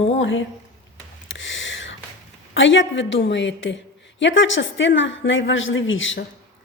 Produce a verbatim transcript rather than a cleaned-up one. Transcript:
Ноги. А як ви думаєте, яка частина найважливіша?